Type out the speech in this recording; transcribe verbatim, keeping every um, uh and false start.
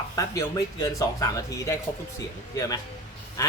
แป๊บเดียวไม่เกิน สองถึงสาม นาทีได้ครบทุกเสียงเชื่อไหม